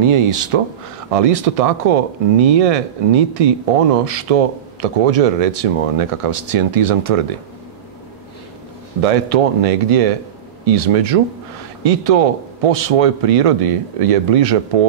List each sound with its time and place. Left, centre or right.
0.0 s a man's voice: right
1.1 s a man's voice: right
9.0 s a man's voice: right